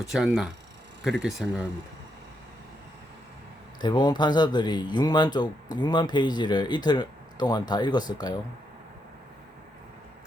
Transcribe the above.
좋지 않나 그렇게 생각합니다. 대법원 판사들이 6만 쪽, 6만 페이지를 이틀 동안 다 읽었을까요?